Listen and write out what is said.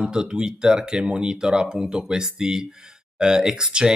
Twitter che monitora appunto questi exchange.